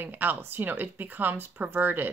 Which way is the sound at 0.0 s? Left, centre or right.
Right.